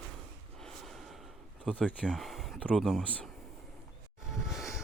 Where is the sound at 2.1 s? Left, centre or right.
Centre.